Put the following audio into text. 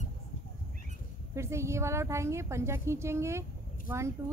फिर से ये वाला उठाएंगे, पंजा खींचेंगे, 1 2।